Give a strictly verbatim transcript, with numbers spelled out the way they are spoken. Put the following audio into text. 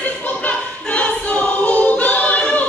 Полка, да со угару.